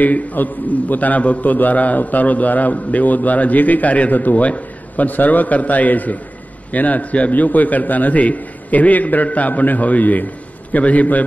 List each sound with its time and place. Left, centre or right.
0.0 s a man's voice: left